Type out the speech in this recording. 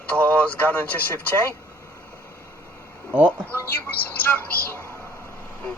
To zgarnąć cię szybciej? O! No nie, bo chcę żabki.